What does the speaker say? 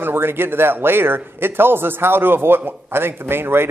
We're going to get into that later. It tells us how to avoid, I think the main way